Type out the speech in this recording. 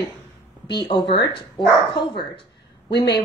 Be overt or covert. We may